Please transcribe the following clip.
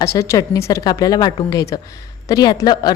असं चटणीसारखं आपल्याला वाटून घ्यायचं. तर यातलं